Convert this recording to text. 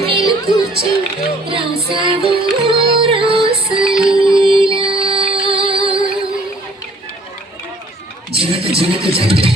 కూర్చి రాసావో రాసలీలా.